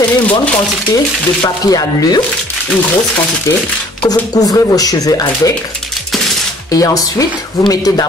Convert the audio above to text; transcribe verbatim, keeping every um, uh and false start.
Prenez une bonne quantité de papier alu, une grosse quantité, que vous couvrez vos cheveux avec. Et ensuite, vous mettez d'abord